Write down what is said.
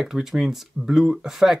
Which means blue effect.